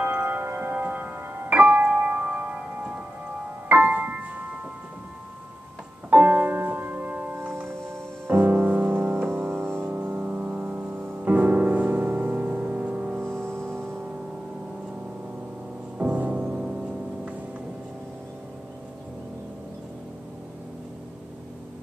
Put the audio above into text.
(no speech)